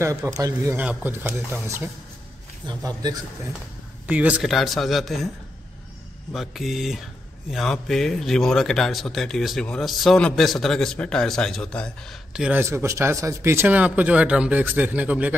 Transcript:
Profile भी मैं आपको दिखा देता हूँ इसमें। यहाँ पर आप देख सकते हैं TVS के टायर्स आ जाते हैं। बाकी यहाँ पे रिमोरा के टायर्स होते हैं, TVS Remora 190/17 के इसमें टायर साइज होता है। तो ये रहा इसका कुछ टायर साइज। पीछे में आपको जो है ड्रम ब्रेक्स देखने को मिलेगा।